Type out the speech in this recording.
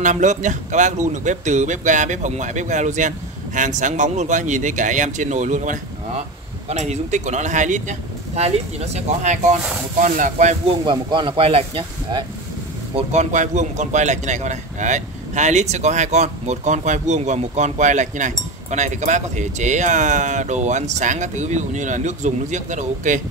5 lớp nhá. Các bác đun được bếp từ, bếp ga, bếp hồng ngoại, bếp ga halogen. Hàng sáng bóng luôn, các bác nhìn thấy cả em trên nồi luôn các bác này. Đó. Con này thì dung tích của nó là 2 lít nhá. 2 lít thì nó sẽ có hai con, một con là quay vuông và một con là quay lệch nhá. Đấy. Một con quay vuông, một con quay lệch như này các bác này. Đấy. 2 lít sẽ có hai con, một con quay vuông và một con quay lệch như này. Con này thì các bác có thể chế đồ ăn sáng các thứ, ví dụ như là nước dùng, nước giếc rất là ok.